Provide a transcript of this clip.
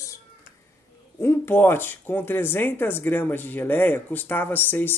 Um pote com 300 gramas de geleia custava R$ 6.